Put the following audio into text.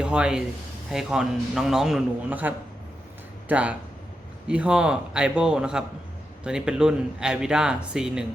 ห้อยให้คอนน้องๆ หนูๆ นะครับ จาก ยี่ห้อ i b o นะครับ ตัวนี้เป็นรุ่น Avida C1